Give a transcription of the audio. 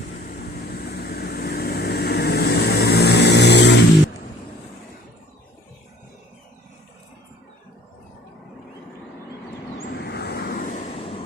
(no speech)